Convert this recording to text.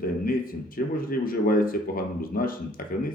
Таємниці, чи можливо вживається в поганому значенні, а криниця.